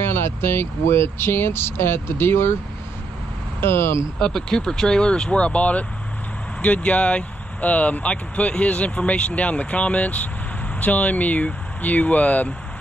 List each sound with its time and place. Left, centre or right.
0.0 s speech: left
3.6 s speech: left
4.2 s speech: centre; by 12.5 s left